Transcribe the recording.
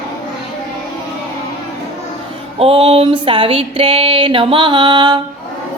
ઓમ સાવિત્રે નમઃ.